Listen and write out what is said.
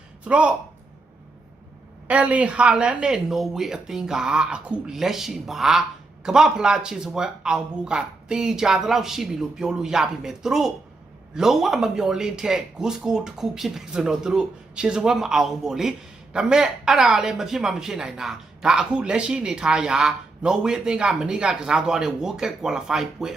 ဆိုတော့ အယ်လင်ဟာလန်နဲ့နော်ဝေးအသင်းကအခုလက်ရှိမှာကမ္ဘာဖလားခြေစစ်ပွဲအောင်ဖို့ကသေချာသလောက်ရှိပြီလို့ပြောလို့ရပြီမဲ့သူတို့လုံးဝမမျှော်လင့်တဲ့ good score တစ်ခုဖြစ်ပြီဆိုတော့သူတို့ခြေစစ်ပွဲမအောင်ဘူးပေါ့လေ။ဒါပေမဲ့အဲ့ဒါလည်းမဖြစ်မှမဖြစ်နိုင်တာ။ဒါအခုလက်ရှိနေထားရနော်ဝေးအသင်းကမနေ့ကကစားသွားတဲ့ World Cup Qualify ပွဲ။